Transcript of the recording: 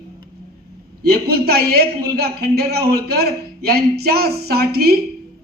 एकुलता एक मुलगा खंडेराव होळकर यांच्यासाठी.